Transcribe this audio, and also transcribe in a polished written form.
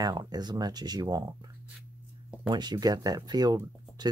Out as much as you want. Once you've got that filled to